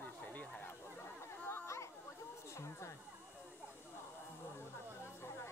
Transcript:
谁厉害呀，哥哥？秦在。